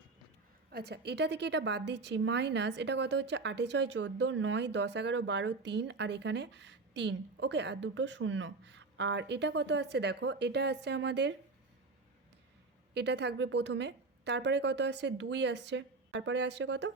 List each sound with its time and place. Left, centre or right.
0.7 s a woman's voice: right
12.9 s a woman's voice: right